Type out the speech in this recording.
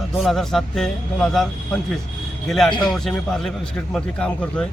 2007 ते 2025, गेले 18 वर्षे मी पार्ले बिस्किटमध्ये काम करतो आहे.